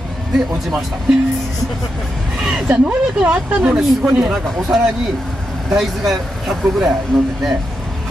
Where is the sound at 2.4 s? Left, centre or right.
Centre.